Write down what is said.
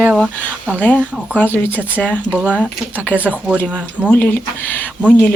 Але, оказується, це було таке захворювання.